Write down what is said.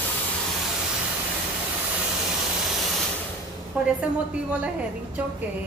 Por ese motivo les he dicho que